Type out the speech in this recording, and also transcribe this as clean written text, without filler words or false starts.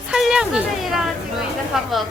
선령이. 친구들이랑 지금 이제 밥.